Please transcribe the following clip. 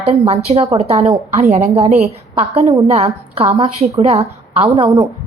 మంచిగా కొడతాను అని అనగానే పక్కన ఉన్న కామాక్షి కూడా అవునవును.